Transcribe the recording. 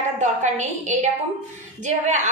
দরকার নেই। এইরকম যেভাবে।